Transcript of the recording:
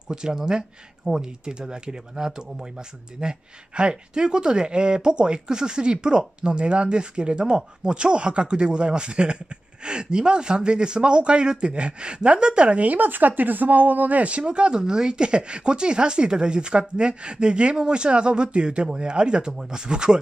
こちらのね、方に行っていただければなと思いますんでね。はい。ということで、POCO X3 Pro の値段ですけれども、もう超破格でございますね。2万3000円でスマホ買えるってね。なんだったらね、今使ってるスマホのね、SIM カード抜いて、こっちに挿していただいて使ってね、で、ゲームも一緒に遊ぶっていう手もね、ありだと思います、僕は。